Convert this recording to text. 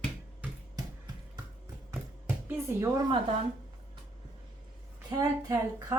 Bizi yormadan tel tel.